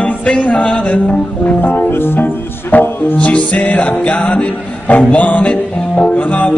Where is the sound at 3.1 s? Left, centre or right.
Left.